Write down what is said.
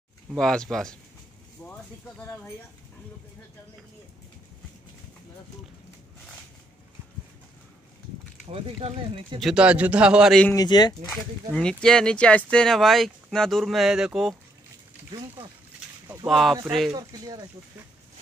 बस बस। बहुत दिक्कत हो रहा है भैया हम लोग इधर चढ़ने के लिए। मेरा सूट जूता जूता हुआ रही नीचे नीचे नीचे आते ना भाई, कितना दूर में है देखो। बाप रे।